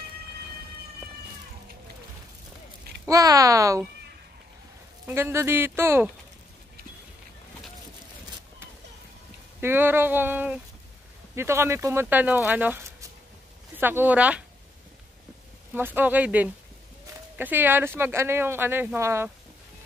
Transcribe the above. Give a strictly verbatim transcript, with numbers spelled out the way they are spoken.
Wow! Ang ganda dito. Siguro kung dito kami pumunta nung ano, Sakura, mas okay din. Kasi halos mag ano yung ano eh, mga